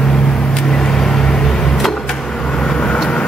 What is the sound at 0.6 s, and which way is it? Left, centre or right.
Vehicle, centre.